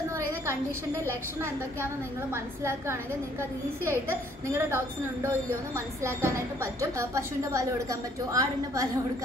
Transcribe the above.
എന്ന് പറയുന്ന കണ്ടീഷന്റെ ലക്ഷണം എന്തൊക്കെയാണെന്ന് നിങ്ങൾ മനസ്സിലാക്കുകയാണെങ്കിൽ നിങ്ങൾക്ക് അത് ഈസി ആയിട്ട് നിങ്ങളുടെ ഡോഗ്സിനുണ്ടോ ഇല്ലയോ എന്ന് മനസ്സിലാക്കാനായിട്ട് പറ്റും. പശുവിന്റെ പാൽ കൊടുക്കാൻ പറ്റുമോ, ആടിന്റെ പാൽ കൊടുക്കാൻ